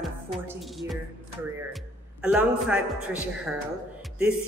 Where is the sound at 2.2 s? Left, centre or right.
Centre.